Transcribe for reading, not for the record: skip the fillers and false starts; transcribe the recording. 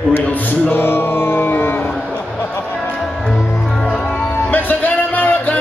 Real slow. Mexican American.